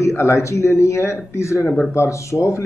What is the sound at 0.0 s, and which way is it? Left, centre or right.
Speech, left.